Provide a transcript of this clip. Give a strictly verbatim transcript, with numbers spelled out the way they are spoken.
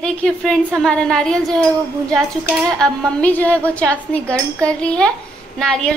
देखिए फ्रेंड्स, हमारा नारियल जो है वो भुंजा चुका है। अब मम्मी जो है वो चाशनी गर्म कर रही है नारियल।